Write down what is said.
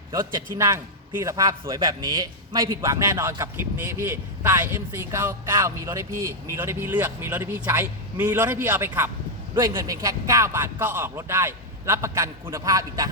รถ7ที่นั่งพี่สภาพสวยแบบนี้ ไม่ผิดหวังแน่นอนกับคลิปนี้พี่ต่าย MC99 มีรถให้พี่ มีรถให้พี่เลือก มีรถให้พี่ใช้ มีรถให้พี่เอาไปขับ ด้วยเงินเพียงแค่ 9 บาทก็ออกรถได้ รับประกันคุณภาพอีกต่าง